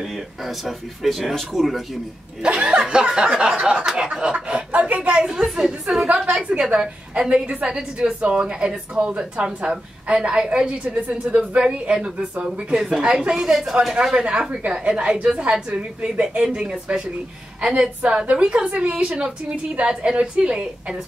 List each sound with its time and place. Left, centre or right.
0.0 s speech: centre
2.4 s speech: right
5.3 s a woman's voice: centre
6.6 s speech: right
10.7 s a woman's voice: right; by 13.0 s centre
13.0 s speech: right
13.3 s a woman's voice: centre
14.1 s a woman's voice: right
19.0 s a woman's voice: centre
19.5 s a woman's voice: right